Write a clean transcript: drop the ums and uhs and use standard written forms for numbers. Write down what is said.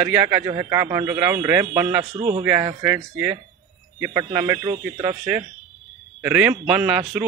का जो है काम अंडरग्राउंड रैंप बनना शुरू हो गया है फ्रेंड्स। ये पटना मेट्रो की तरफ से रैंप बनना शुरू।